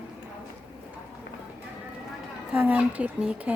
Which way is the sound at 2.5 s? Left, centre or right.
Right.